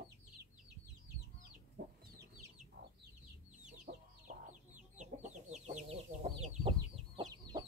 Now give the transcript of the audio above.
(no speech)